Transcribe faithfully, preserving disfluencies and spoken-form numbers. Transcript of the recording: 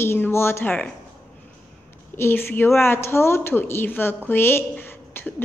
In water. If you are told to evacuate,